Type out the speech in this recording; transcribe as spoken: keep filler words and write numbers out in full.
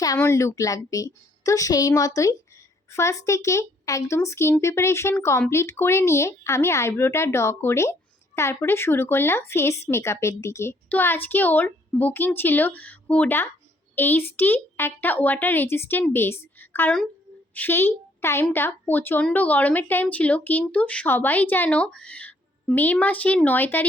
কেমন লুক লাগবে। তো সেই মতোই ফার্স্ট থেকে একদম skin preparation complete করে নিয়ে আমি আইব্রোটা ড্র করে তারপরে শুরু করলাম ফেস মেকআপের দিকে। তো আজকে ওর বুকিং ছিল হুডা এইচডি একটা water resistant base, কারণ সেই টাইমটা প্রচণ্ড গরমের টাইম ছিল, কিন্তু সবাই যেন মে মাসের নয় তারিখ।